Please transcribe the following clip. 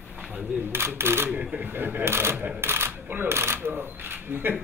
완전히 무식분들이구만. 오늘.